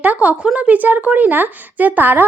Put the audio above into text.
এটা কখনো বিচার করি না যে তারা।